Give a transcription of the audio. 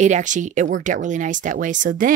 It worked out really nice that way. So then